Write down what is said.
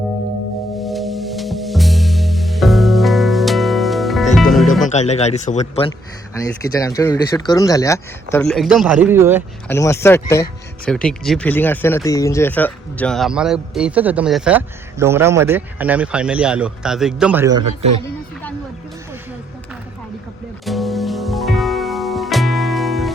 एक दोन व्हिडिओ पण काढले गाडीसोबत पण आणि एसकेच्या आमच्या व्हिडिओ शूट करून झाल्या. तर एकदम भारी व्ह्यू आहे आणि मस्त वाटतंय. शेवटी जी फिलिंग असते ना ती म्हणजे असं आम्हाला यायचंच होतं, म्हणजे असं डोंगरामध्ये, आणि आम्ही फायनली आलो. तर आज एकदम भारी वाटतंय. साडी नसती तर आम्ही वरती पण पोहोचलो असतो, पण आता साडी कपडे.